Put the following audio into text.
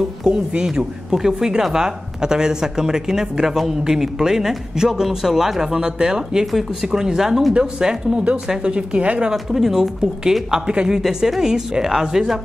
Com o vídeo, porque eu fui gravar através dessa câmera aqui, né? Gravar um gameplay, né? Jogando no celular, gravando a tela, e aí fui sincronizar, não deu certo, não deu certo, eu tive que regravar tudo de novo, porque aplicativo de terceiro é isso. Às vezes